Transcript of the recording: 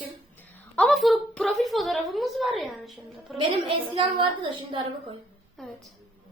Ama profil fotoğrafımız var yani şimdi. Profil Benim eskiden vardı da şimdi araba koy. Evet.